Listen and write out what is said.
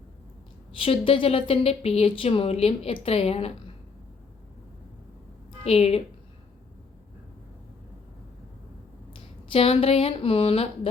ശുദ്ധജലത്തിന്റെ pH മൂല്യം എത്രയാണ്? 7. ചാന്ദ്രയാൻ 3.